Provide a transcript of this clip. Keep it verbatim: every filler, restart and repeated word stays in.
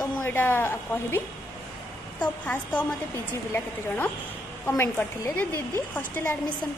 ତ ମୁଁ ଏଇଟା କହିବି। ତ ଫାଷ୍ଟ ତ ମୋତେ ପିଜି ପିଲା କେତେ ଜଣ କମେଣ୍ଟ କରିଥିଲେ ଯେ ଦିଦି, ହଷ୍ଟେଲ ଆଡ଼ମିସନ୍।